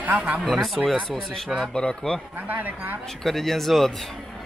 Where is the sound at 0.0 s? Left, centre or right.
Right.